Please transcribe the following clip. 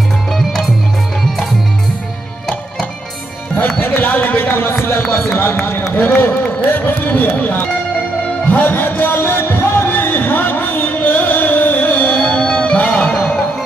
धरती के लाल है बेटा मसूलाल को आशीर्वाद दीजिएगा। ए पति भैया हर जल खरी हानि में। हाँ।